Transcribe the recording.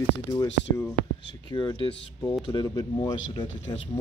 Need to do is to secure this bolt a little bit more so that it has more.